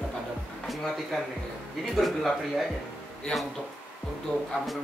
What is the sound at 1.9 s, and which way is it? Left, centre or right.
Speech, centre.